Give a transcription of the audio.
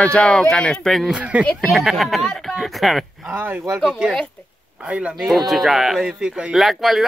Chao, Canestén. Tiene la barba. Ah, igual que quién. Este. Ay, la mía. Puchica. La cualidad.